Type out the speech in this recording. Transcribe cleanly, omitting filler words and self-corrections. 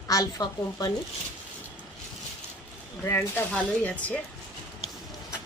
Alpha company, ব্র্যান্ডটা ভালোই আছে।